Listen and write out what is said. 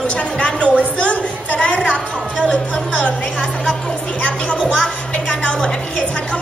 Solution ทางด้านโน้นซึ่งจะได้รับของที่ระลึกเพิ่มเติมนะคะสำหรับกรุงศรีแอปนี่เขาบอกว่าเป็นการดาวน์โหลดแอปพลิเคชันเข้า